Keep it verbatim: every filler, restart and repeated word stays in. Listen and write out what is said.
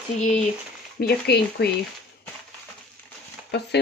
Цієї м'якенької посилки.